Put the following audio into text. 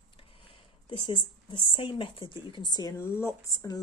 This is the same method that you can see in lots and